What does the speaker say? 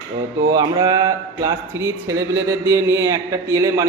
তো আমরা ক্লাস 3 ছেলেপিলেদের দিয়ে নিয়ে একটা টিএলএম।